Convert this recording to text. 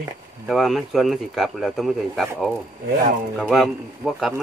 แต่ว่ามันส่วนมันสิกลับแล้ว แต่มันสิกลับเอา เออ ครับ ก็ว่าบ่กลับ